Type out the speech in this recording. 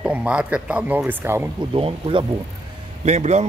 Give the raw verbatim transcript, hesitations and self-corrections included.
Automática, tá nova esse carro, único dono, coisa boa. Lembrando,